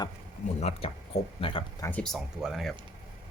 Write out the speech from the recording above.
หมุนน็อตกลับครบนะครับ ทั้ง 12 ตัวแล้วนะครับ